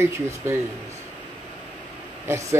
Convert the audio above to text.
Patriots fans. That's sad.